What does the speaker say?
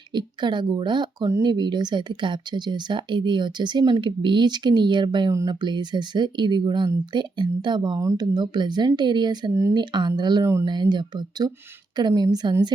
ఇక్కడ గూడా కొన్ని వీడియోస్ అయితే క్యాప్చర్ చేశా. ఇది వచ్చేసి మనకి బీచ్కి నియర్ బై ఉన్న ప్లేసెస్. ఇది గూడా అంతే ఎంత బావుంటుందో. ప్లెజెంట్ ఏరియాస్ అన్నీ ఆంధ్రాలో ఉన్నాయని చెప్పొచ్చు. ఇక్కడ మేము సన్సెట్.